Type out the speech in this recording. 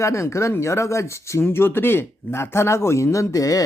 그런 여러 가지 징조들이 나타나고 있는데,